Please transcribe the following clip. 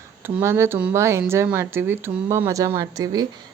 ತುಂಬ ಅಂದರೆ ತುಂಬ ಎಂಜಾಯ್ ಮಾಡ್ತೀವಿ, ತುಂಬ ಮಜಾ ಮಾಡ್ತೀವಿ.